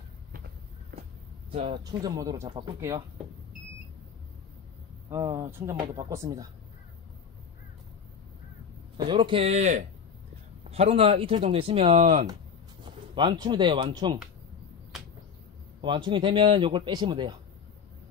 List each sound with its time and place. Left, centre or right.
1.5 s speech: centre
5.1 s speech: centre
8.9 s speech: centre
15.8 s speech: centre